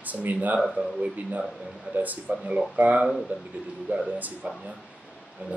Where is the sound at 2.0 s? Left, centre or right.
Right.